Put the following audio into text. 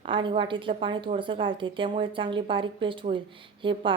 आणि वाटीतलं पाणी थोडंसं घालते, त्यामुळे चांगली बारीक पेस्ट होईल. हे पहा.